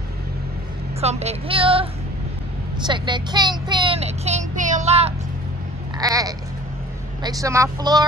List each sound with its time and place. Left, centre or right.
1.0 s a child's voice: centre
5.9 s sheep: centre
7.2 s a child's voice: centre